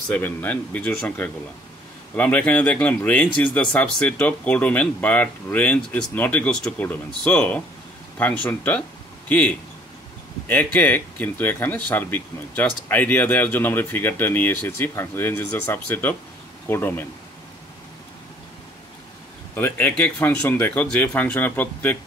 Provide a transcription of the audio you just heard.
7, 9 বিজোড় সংখ্যাগুলো। তাহলে আমরা এখানে দেখলাম range is the subset of codomain, but range is not equals to codomain. So ফাংশনটা কি এক এক, কিন্তু এখানে সার্বিক নয়। জাস্ট আইডিয়া দেওয়ার জন্য আমরা ফিগারটা নিয়ে এসেছি। Range is the subset of codomain. তাহলে এক এক ফাংশন দেখো, যে ফাংশনের প্রত্যেক